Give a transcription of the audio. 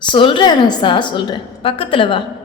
சொல்றேன் ராசா, சொல்றேன், பக்கத்துல வா.